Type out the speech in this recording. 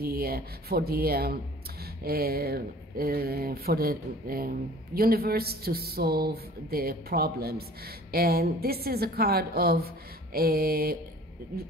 For the universe to solve the problems. And this is a card of